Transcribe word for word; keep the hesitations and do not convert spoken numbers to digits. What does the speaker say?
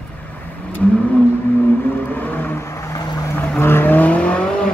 (no speech)